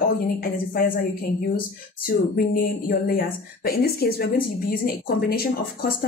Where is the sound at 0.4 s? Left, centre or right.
Left.